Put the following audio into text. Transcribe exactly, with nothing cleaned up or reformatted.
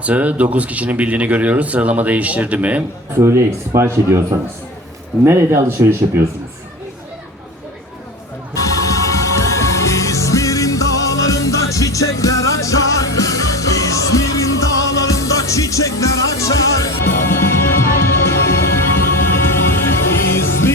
dokuz kişinin bildiğini görüyoruz. Sıralama değiştirdi mi? Söyleyerek sipariş ediyorsanız nerede alışveriş yapıyorsunuz? İzmir'in dağlarında çiçekler açar. İzmir'in dağlarında çiçekler açar.